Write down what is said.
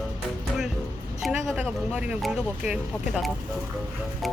물 지나가다가 목마르면 물도 먹게 밖에 놔뒀고.